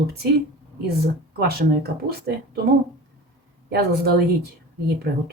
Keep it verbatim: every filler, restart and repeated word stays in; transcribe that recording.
Голубці із квашеної капусти, тому я заздалегідь її приготувала.